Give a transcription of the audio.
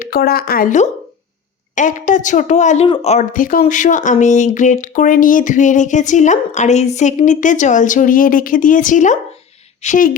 করা আলু। একটা ছোট আলুর অর্ধেক অংশ আমি গ্রেট করে নিয়ে ধুয়ে রেখেছিলাম আর এই সেকনিতে জল ঝরিয়ে রেখে দিয়েছিলাম। সেই।